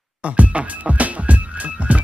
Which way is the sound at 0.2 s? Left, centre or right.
Right.